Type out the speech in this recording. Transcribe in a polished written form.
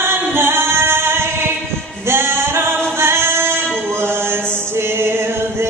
Night that our flag was still there.